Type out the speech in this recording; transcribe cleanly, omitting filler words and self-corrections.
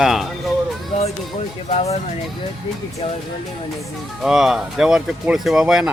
गावचे कोळशे बाबा म्हणायचं, त्यांची सेवा बोलले म्हणायचे. हा, जवारचे कोळसे बाबा आहे ना.